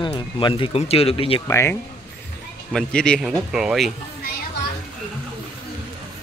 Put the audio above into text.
Mình thì cũng chưa được đi Nhật Bản, mình chỉ đi Hàn Quốc rồi.